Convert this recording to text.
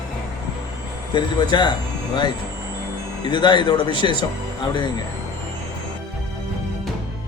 தெரிஞ்சு போச்சா? ரைட். இதுதான் இதோட விசேஷம் அப்படிங்க.